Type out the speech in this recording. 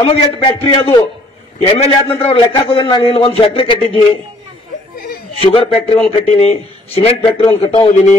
ನಮಗೆ ಎಷ್ಟು ಫ್ಯಾಕ್ಟ್ರಿ ಅದು. MLA ಆದ ನಂತರ ಅವ್ರು ಲೆಕ್ಕ ಹಾಕೋದಿಲ್ಲ. ನಾನು ಒಂದು ಫ್ಯಾಕ್ಟ್ರಿ ಕಟ್ಟಿದ್ನಿ, ಶುಗರ್ ಫ್ಯಾಕ್ಟ್ರಿ ಒಂದು ಕಟ್ಟೀನಿ, ಸಿಮೆಂಟ್ ಫ್ಯಾಕ್ಟ್ರಿ ಒಂದು ಕಟ್ಟೋದಿನಿ.